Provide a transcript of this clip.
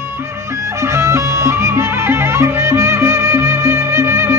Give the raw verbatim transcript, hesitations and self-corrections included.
(no speech)